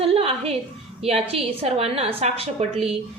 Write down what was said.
आहेत याची सर्वांना साक्ष पटली.